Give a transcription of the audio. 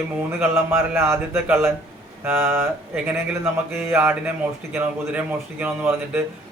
ഈ മൂന്ന് കള്ളന്മാരിലെ ആദ്യത്തെ കള്ളൻ എങ്ങനെയെങ്കിലും നമുക്ക് ഈ ആടിനെ മോഷ്ടിക്കണം, കുതിരയെ മോഷ്ടിക്കണം എന്ന് പറഞ്ഞിട്ട്.